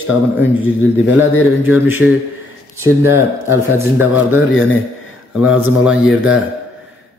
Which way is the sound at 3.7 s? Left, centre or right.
Centre.